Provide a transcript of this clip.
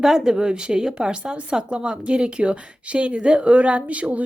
Ben de böyle bir şey yaparsam saklamam gerekiyor şeyini de öğrenmiş olacağım.